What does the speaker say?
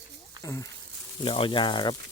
เดี๋ยวเอายาครับ